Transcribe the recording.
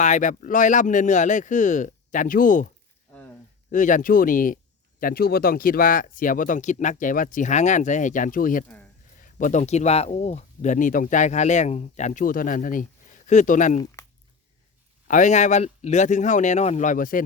ายแบบร้อยล่ำเนื้อๆเลยคือจานชู เออ คือจานชูนี่จานชูบ่ต้องคิดว่าเสียบ่ต้องคิดหนักใจว่าสิหางานใส่ให้จานชูเฮ็ด บ่ต้องคิดว่าโอ้เดือนนี้ต้องจ่ายค่าแรงจานชูเท่านั้นเท่านี้ คือตัวนั้น เอาง่ายๆว่าเหลือถึงเฮาแน่นอน100%